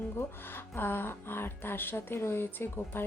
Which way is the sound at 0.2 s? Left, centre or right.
Left.